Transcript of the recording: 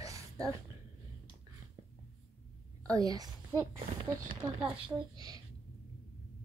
Stuff. Oh yes, 6 Stitch stuff actually.